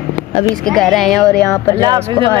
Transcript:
अभी इसके घर आए हैं और यहाँ पर जो है इसको।